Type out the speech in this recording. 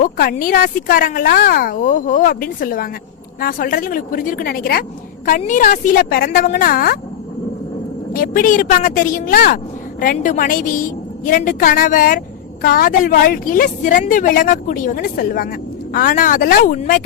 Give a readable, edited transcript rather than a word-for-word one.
கன்னி ராசிக்காரங்களா, ஓஹோ அப்படின்னு சொல்லுவாங்க. நான் சொல்றது உங்களுக்கு புரிஞ்சிருக்குன்னு நினைக்கிறேன். கன்னி ராசியில பிறந்தவங்கன்னா எப்படி இருப்பாங்க தெரியுங்களா? 2 மனைவி, 2 கணவர், காதல் வாழ்க்கையில சிறந்து விளங்கக்கூடியவங்கன்னு சொல்லுவாங்க. ஆனா அதெல்லாம் உண்மை.